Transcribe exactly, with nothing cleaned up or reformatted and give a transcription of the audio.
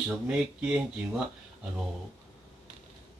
の名機エンジンはあの。